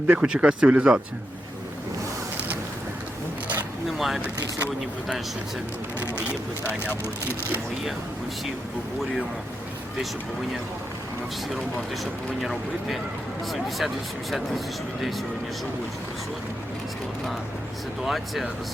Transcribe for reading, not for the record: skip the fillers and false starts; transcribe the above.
Де хоч якась цивілізація? Немає таких сьогодні питань, що це не моє питання або тільки моє. Ми всі виборюємо те, що повинні, ми всі робимо те, що повинні робити. 70-80 тисяч людей сьогодні живуть в Херсоні. Складна ситуація.